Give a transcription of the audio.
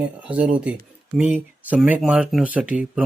हजर होते. मी सम्यक महाराष्ट्र न्यूजसाठी.